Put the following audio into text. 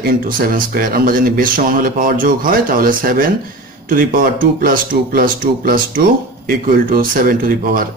Into 7 square. আমরা জানি base সমান হলে পাওয়ার যোগ হয়, তাহলে 7 to the power 2 plus 2 plus 2 plus 2 equal to 7 to the power.